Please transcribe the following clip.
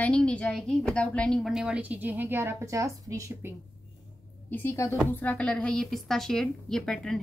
Lining नहीं जाएगी, without lining बनने वाली चीजें हैं। 1150 free shipping. इसी का तो दूसरा कलर है ये पिस्ता शेड, ये पैटर्न।